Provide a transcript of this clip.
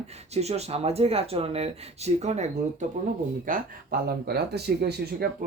শিশুর সামাজিক আচরণের শিক্ষণে গুরুত্বপূর্ণ ভূমিকা পালন করে। অর্থাৎ শিশুকে।